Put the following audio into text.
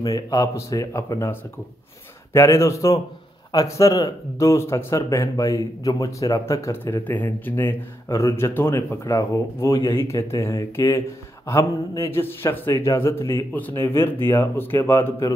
में आप उसे अपना सको। प्यारे दोस्तों, अक्सर दोस्त, अक्सर बहन भाई जो मुझसे राब्ता करते रहते हैं, जिन्हें रुज्जतों ने पकड़ा हो, वो यही कहते हैं कि हमने जिस शख्स से इजाज़त ली उसने विर दिया, उसके बाद फिर।